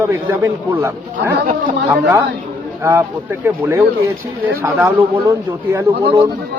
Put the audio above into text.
Examine করলাম। হ্যাঁ, আমরা প্রত্যেককে বলেও দিয়েছি যে সাদা আলু বলুন, জ্যোতি আলু বলুন,